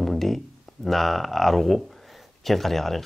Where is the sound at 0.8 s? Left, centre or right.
Centre.